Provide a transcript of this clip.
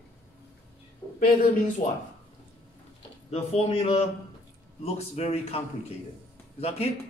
Better means what? The formula looks very complicated. Is that okay?